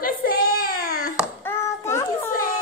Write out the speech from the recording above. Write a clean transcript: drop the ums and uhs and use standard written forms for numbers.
Cái xe. Một chiếc xe.